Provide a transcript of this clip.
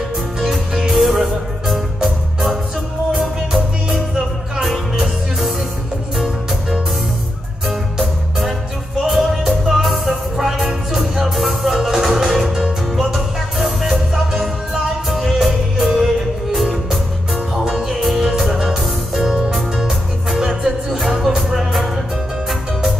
You hear, but to move in deeds of kindness, you see, and to fall in thoughts of prayer to help my brother pray for the betterment of his life. Yeah. Oh yes, it's better to have a friend.